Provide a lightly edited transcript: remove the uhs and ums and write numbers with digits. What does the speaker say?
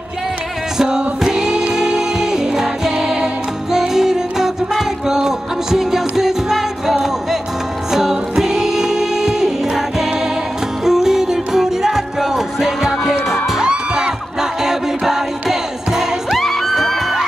So free하게 내일은 걱정 말고 아무 신경 쓰지 말고 So free하게 우리들 뿐이라고 생각해봐. 나 everybody dance dance dance.